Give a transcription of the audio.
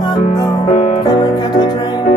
Oh, come and catch a train.